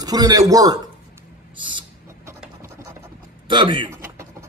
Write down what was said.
Put in that work. W.